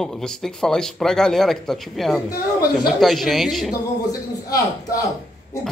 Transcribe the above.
Você tem que falar isso pra galera que tá te vendo. Então, mas tem muita gente. Então você que não... Ah, tá.